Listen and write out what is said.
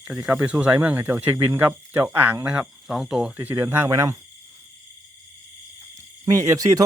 ก็จะกลับไปสู่สายเมืองให้เจ้าเช็คบิลกับเจ้าอ่างนะครับสองตัวที่สิเดินทางไปนำ มี FC